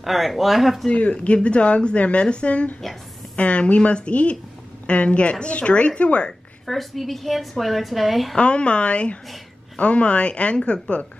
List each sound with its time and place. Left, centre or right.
0.0 s a woman's voice: centre
0.8 s a woman's voice: left
6.6 s a woman's voice: centre
8.4 s a woman's voice: left